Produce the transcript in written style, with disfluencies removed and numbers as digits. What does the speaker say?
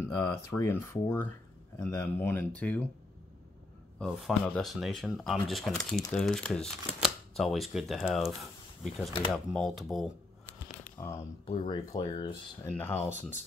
3 and 4, and then 1 and 2 of Final Destination. I'm just going to keep those because it's always good to have, because we have multiple Blu-ray players in the house.